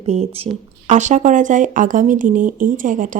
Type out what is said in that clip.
পেয়েছি। আশা করা যায় আগামী দিনে এই জায়গাটা।